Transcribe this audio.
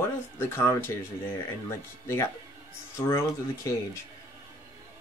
What if the commentators were there and like they got thrown through the cage?